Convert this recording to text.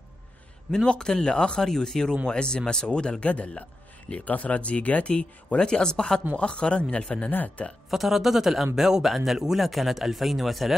من وقت لآخر يثير معز مسعود الجدل لكثرة زيجاته والتي أصبحت مؤخرا من الفنانات، فترددت الأنباء بأن الأولى كانت 2003.